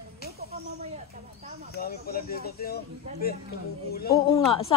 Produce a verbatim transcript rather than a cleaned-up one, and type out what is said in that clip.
Luto ka mamaya, tama-tama. Dami pala dito, Teo. Be, tumubo lang. Oo nga. Sa